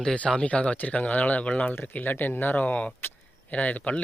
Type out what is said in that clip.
வந்து சாமிக்காக வச்சுருக்காங்க. அதனால் இவ்வளோ நாள் இருக்குது. இல்லாட்டி இந்நேரம் ஏன்னா இது பல்லு.